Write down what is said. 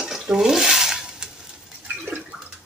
2.